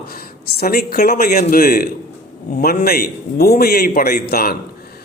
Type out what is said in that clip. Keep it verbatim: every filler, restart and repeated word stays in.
சனிக்கிழமையன்று மண்ணை, பூமியை படைத்தான்.